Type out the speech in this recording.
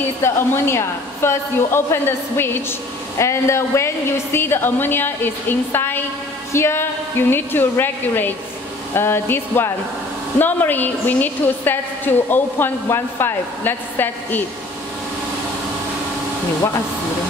Is the ammonia. First, you open the switch, and when you see the ammonia is inside here, you need to regulate this one. Normally, we need to set to 0.15. Let's set it. 你挖死了。